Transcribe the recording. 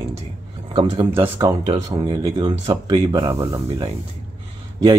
थी। कम से कम 10 काउंटर्स होंगे, लेकिन उन सब पे ही बराबर लंबी लाइन थी। या।